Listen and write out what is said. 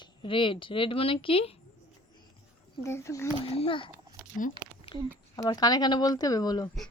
Red, red মানে কি? হুম? আবার কানে কানে বলতে হবে, বলো।